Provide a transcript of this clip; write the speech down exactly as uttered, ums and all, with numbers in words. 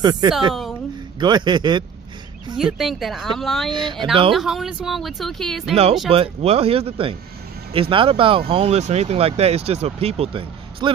So Go ahead. You think that I'm lying and No. I'm the homeless one with two kids? No, but, well, here's the thing. It's not about homeless or anything like that. It's just a people thing. It's literally.